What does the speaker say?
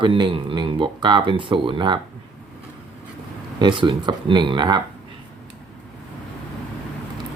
เป็น1 1บวก9เป็น0นะครับ ได้0กับ1นะครับ